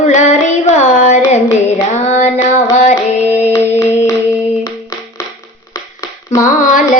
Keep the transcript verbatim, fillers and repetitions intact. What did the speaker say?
அறிவாரம்பிரானவரே. மால.